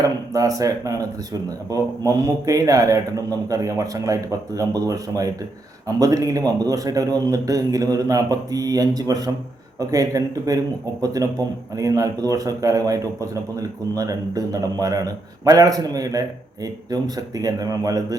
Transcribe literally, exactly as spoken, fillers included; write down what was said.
ദാസേട്ടനാണ് തൃശ്ശൂരിൽ നിന്ന്. അപ്പോൾ മമ്മൂക്കയും ലാലേട്ടനും നമുക്കറിയാം, വർഷങ്ങളായിട്ട് പത്ത് അമ്പത് വർഷമായിട്ട്, അമ്പതില്ലെങ്കിലും അമ്പത് വർഷമായിട്ട് അവർ വന്നിട്ട് എങ്കിലും ഒരു നാൽപ്പത്തി അഞ്ച് വർഷം ഒക്കെ രണ്ട് പേരും ഒപ്പത്തിനൊപ്പം, അല്ലെങ്കിൽ നാൽപ്പത് വർഷക്കാലമായിട്ട് ഒപ്പത്തിനൊപ്പം നിൽക്കുന്ന രണ്ട് നടന്മാരാണ്. മലയാള സിനിമയുടെ ഏറ്റവും ശക്തി കേന്ദ്രങ്ങൾ വലത്.